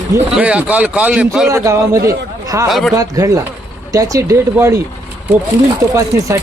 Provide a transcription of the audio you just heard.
येथील चिंचोळा गावामध्ये हा अपघात घडला. त्याचे डेड बॉडी व पुढील तपासणीसाठी.